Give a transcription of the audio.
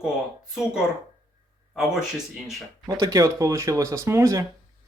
Цукор або щось інше. Отаке от вийшло смузі.